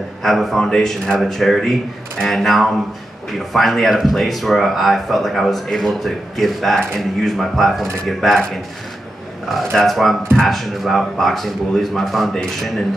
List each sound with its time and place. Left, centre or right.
0.2 s a man's voice: centre
9.5 s speech: centre